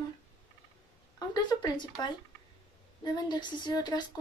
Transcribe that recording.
Aunque es lo principal, deben de existir otras cosas.